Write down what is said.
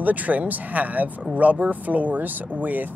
The trims have rubber floors with